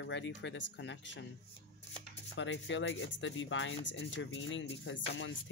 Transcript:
Ready for this connection. But I feel like it's the divines intervening because someone's